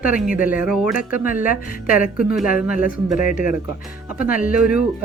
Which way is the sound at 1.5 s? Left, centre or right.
Left.